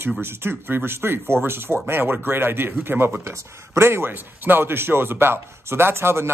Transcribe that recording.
2 versus 2, 3 versus 3, 4 versus 4. Man, what a great idea. Who came up with this? But anyways, it's not what this show is about. So that's how the